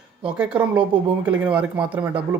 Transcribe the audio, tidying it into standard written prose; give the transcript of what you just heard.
1 ఎకరం లోపు భూమి కలిగిన వారికి మాత్రమే డబ్బులు.